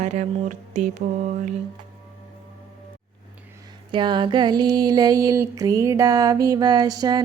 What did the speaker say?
മൂർത്തി പോൽ. രാഗലീലയിൽ ക്രീഡാവിവശനായി.